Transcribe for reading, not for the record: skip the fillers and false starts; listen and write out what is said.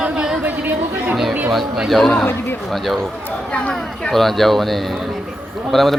Ini orang jauh ni, orang jauh. Orang jauh ni. Apa nama?